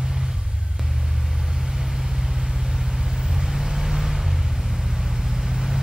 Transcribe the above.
(no speech)